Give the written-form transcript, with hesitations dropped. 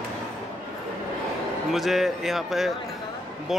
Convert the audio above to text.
मुझे यहाँ पे।